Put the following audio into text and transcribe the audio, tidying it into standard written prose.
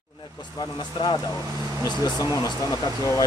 Neko stvarno nastradao. Mislio sam ono, stvarno kak je ovaj.